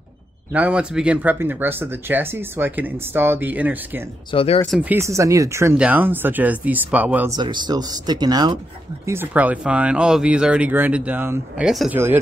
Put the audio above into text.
Now I want to begin prepping the rest of the chassis so I can install the inner skin. So there are some pieces I need to trim down, such as these spot welds that are still sticking out. These are probably fine. All of these already grinded down. I guess that's really it.